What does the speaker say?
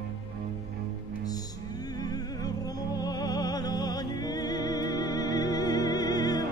Sur moi la nuit.